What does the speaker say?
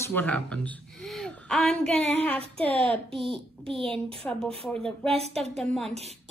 What happens? I'm gonna have to be in trouble for the rest of the month.